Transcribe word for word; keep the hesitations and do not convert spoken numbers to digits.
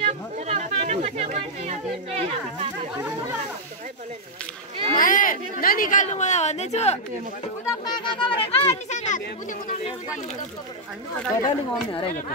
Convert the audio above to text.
ननिकाल्नु मलाई भन्दैछु।